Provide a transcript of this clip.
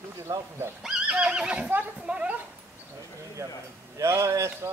Minute laufen lassen. Ja, um die Foto zu machen, oder? Ja, es war.